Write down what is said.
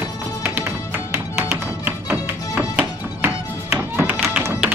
(no speech)